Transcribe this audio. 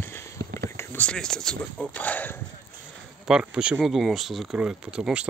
Как бы слезть отсюда. Оп. Парк почему думал, что закроют? Потому что